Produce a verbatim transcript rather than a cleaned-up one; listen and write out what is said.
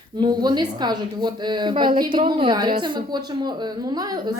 Ну, вони скажуть, от е, Хіба батьки електронну відмовляються, ми адресу? хочемо, е, ну, на